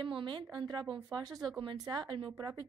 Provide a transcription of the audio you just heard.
Moment em trobo amb forces de començar el meu propi.